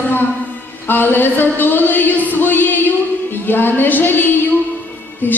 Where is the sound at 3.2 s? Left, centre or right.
Left.